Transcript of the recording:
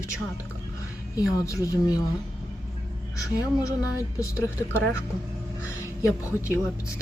Дівчатка, я от зрозуміла, що я можу навіть підстригти карешку. Я б хотіла підстригти.